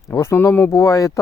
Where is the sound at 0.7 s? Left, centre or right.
Left.